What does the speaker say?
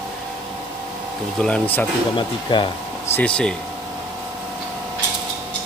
Kebetulan 1,3 cc.